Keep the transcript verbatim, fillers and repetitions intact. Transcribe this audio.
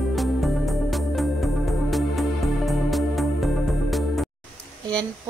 Ayan po.